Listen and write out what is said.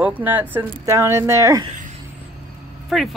Oak nuts down in there. Pretty fun.